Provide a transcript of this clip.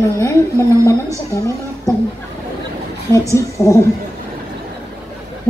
Menang-menang segane mateng. Magicom.